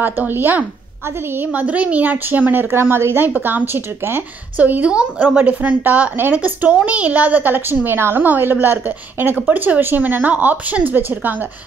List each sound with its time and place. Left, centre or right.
0.0 s a woman's voice: right